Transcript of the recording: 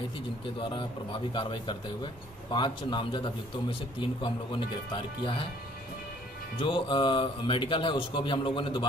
थी, जिनके द्वारा प्रभावी कार्रवाई करते हुए 5 नामजद अभियुक्तों में से 3 को हम लोगों ने गिरफ्तार किया है। जो मेडिकल है उसको भी हम लोगों ने दोबारा।